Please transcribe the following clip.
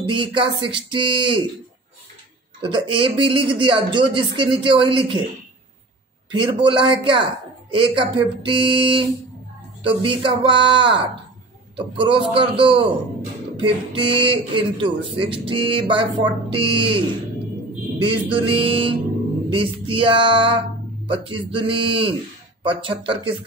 B का 60, तो A B लिख दिया, जो जिसके नीचे वही लिखे। फिर बोला है क्या, ए का 50 तो बी का वाट, तो क्रॉस कर दो, तो 50 इंटू 60 बाय 40, 20 दूनी 20 तिया 25 दूनी 75 किसका।